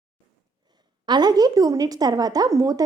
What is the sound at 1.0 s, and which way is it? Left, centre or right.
A woman's voice, right.